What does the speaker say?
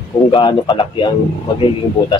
Kung gaano kalaki ang magiging butas.